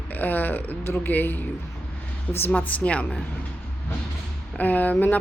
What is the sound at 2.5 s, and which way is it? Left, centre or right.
Speech, left.